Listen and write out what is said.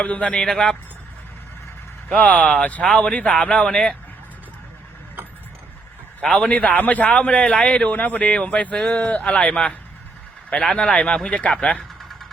ปทุมธานีนะครับ ก็เช้าวันที่3แล้ววันนี้ เช้าวันที่3เมื่อเช้าไม่ได้ไลฟ์ให้ดูนะพอดีผมไปซื้ออะไรมา ไปร้านอะไรมาเพิ่งจะกลับนะ